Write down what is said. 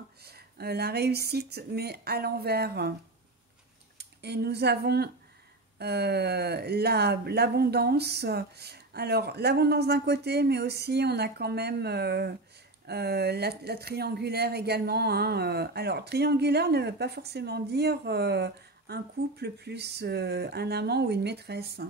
La réussite, mais à l'envers. Et nous avons l'abondance. Alors, l'abondance d'un côté, mais aussi on a quand même la triangulaire également. Hein. Alors, triangulaire ne veut pas forcément dire un couple plus un amant ou une maîtresse.